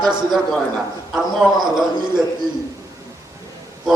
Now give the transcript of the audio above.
Caesar করে না। আর মৌলানা মিলে কি?